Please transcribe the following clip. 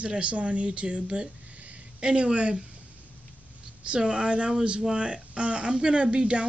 That I saw on YouTube. But anyway, so that was why I'm gonna be down.